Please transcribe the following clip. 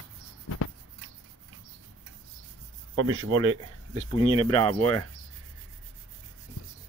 Poi mi ci vuole le spugnine, bravo, eh.